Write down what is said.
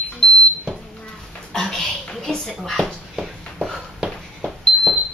Okay, you can sit and watch.